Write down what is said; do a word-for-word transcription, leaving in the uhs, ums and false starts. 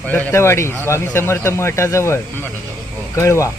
दत्तवाडी, स्वामी समर्थ मठाजवळ, हो. कळवा.